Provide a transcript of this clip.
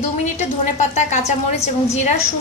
2 মিনিটে ধনেপাতা, কাঁচামরিচ এবং জিরার।